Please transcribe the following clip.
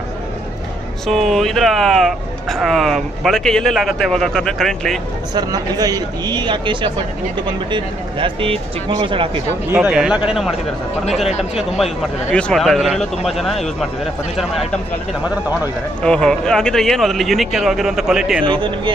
So ಇದರ ಬಳಕೆ ಎಲ್ಲೆಲ್ಲ ಆಗುತ್ತೆ ಇವಾಗ ಕರೆಂಟ್ಲಿ? ಸರ್, ಈಗ ಈ ಅಕೇಶಿಯಾ ವುಡ್ ಬಂದ್ಬಿಟ್ಟು ಜಾಸ್ತಿ ಚಿಕ್ಕಮಗಳೂರು ಸೈಡ್ ಆಗ್ತಿತ್ತು. ಈಗ ಎಲ್ಲ ಕಡೆನೂ ಮಾಡ್ತಿದ್ದಾರೆ ಸರ್. ಫರ್ನಿಚರ್ ಐಟಮ್ಸ್ಗೆ ತುಂಬಾ ಯೂಸ್ ಮಾಡ್ತಿದ್ದಾರೆ. ಯೂಸ್ ಮಾಡ್ತಾ ಇದ್ದಾರೆ. ದಾವಣಗೆರೆಯಲ್ಲೂ ತುಂಬಾ ಜನ ಯೂಸ್ ಮಾಡ್ತಿದ್ದಾರೆ. Furniture items already ನಮ್ಮ ಹತ್ರ ತಗೊಂಡು ಹೋಗಿದ್ದಾರೆ. ಓಹೋ, ಹಾಗಿದ್ರೆ ಏನು ಅದರಲ್ಲಿ ಯುನಿಕ್ ಆಗಿರುವಂಥ ಕ್ವಾಲಿಟಿ ಏನು? ಇದು ನಿಮಗೆ.